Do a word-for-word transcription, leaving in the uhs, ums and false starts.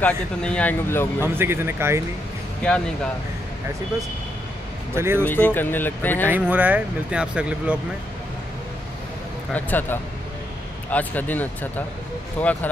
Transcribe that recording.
काटे तो नहीं आएंगे ब्लॉग में। हमसे किसी ने कहा ही नहीं। क्या नहीं कहा? ऐसे बस। चलिए दोस्तों, करने लगते हैं, टाइम हो रहा है, मिलते हैं आपसे अगले ब्लॉग में। अच्छा था आज का दिन, अच्छा था, थोड़ा खराब।